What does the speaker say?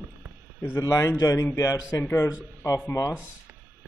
Is the line joining their centers of mass.